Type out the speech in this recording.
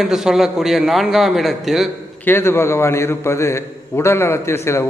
என்று சொல்லக்கூடிய 4ஆம் இடத்தில் கேது பகவான் இருப்பது உடல் நலத்தில் சில